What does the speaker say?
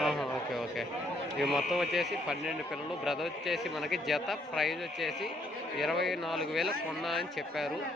Okay okay. ఇవి మొత్తం వచ్చేసి 12 పిల్లలు. బ్రదర్ వచ్చేసి మనకి జత ప్రైజ్ వచ్చేసి 24,000 కొన్నా అని చెప్పారు.